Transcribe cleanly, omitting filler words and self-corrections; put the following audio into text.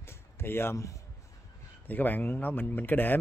Thì các bạn nó mình cứ để.